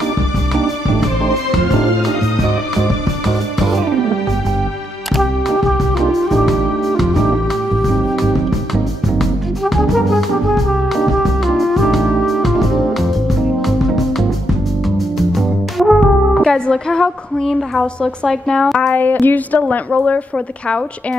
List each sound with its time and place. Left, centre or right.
1.0 s music: centre
5.1 s music: centre
15.1 s music: centre
16.4 s a sound: centre
18.9 s a woman's voice: left